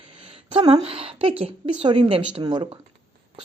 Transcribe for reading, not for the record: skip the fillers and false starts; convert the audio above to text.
Tamam, peki, bir sorayım demiştim moruk.